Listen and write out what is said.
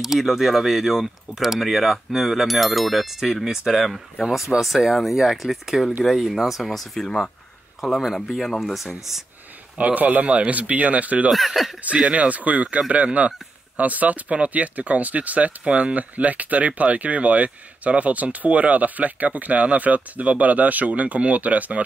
Gilla och dela videon och prenumerera. Nu lämnar jag över ordet till Mr. M. Jag måste bara säga en jäkligt kul grej innan som vi måste filma. Kolla mina ben om det syns. Ja, kolla Marvins ben efter idag. Ser ni hans sjuka bränna? Han satt på något jättekonstigt sätt på en läktare i parken vi var i. Så han har fått som två röda fläckar på knäna för att det var bara där solen kom åt och resten var.